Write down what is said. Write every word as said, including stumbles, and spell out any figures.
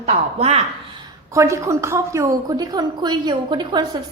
ตอบว่า คนที่คุณคบอยู่ คนที่คุณคุยอยู่ คนที่คุณศึก